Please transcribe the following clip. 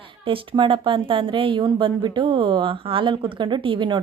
Test ಮಾಡಪ್ಪ ಅಂತ ಅಂದರೆ ಇವನು ಬಂದುಬಿಟ್ಟು ಹಾಲಲ್ಲಿ ಕುತ್ಕೊಂಡು ಟಿವಿ.